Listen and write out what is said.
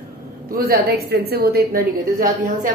तो वो ज्यादा एक्सटेंसिव होते, इतना नहीं करते। तो यहाँ से।